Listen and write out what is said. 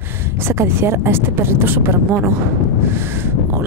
Es acariciar a este perrito súper mono. Hola.